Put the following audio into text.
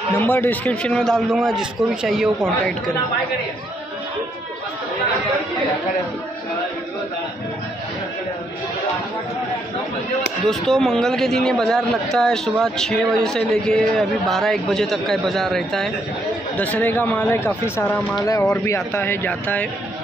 Number description में डाल दूंगा, जिसको भी चाहिए वो कांटेक्ट करें। दोस्तों, मंगल के दिन ये बाज़ार लगता है, सुबह 6 बजे से लेके अभी 12-1 बजे तक का बाज़ार रहता है। दशहरे का माल है, काफ़ी सारा माल है और भी आता है जाता है।